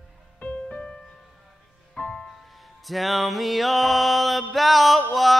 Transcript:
Tell me all about why.